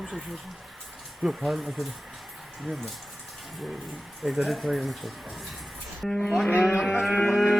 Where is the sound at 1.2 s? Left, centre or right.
Centre.